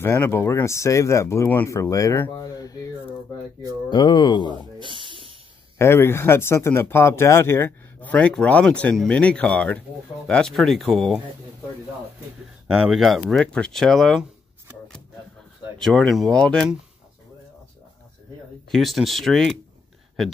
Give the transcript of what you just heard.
Venable. We're going to save that blue one for later. Oh. Hey, we got something that popped out here. Frank Robinson mini card. That's pretty cool. We got Rick Porcello, Jordan Walden, Houston Street,